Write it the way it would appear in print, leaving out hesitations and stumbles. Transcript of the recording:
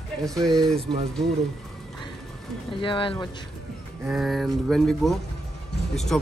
Eso es más duro. Allá va el bocho. And when we go, stop.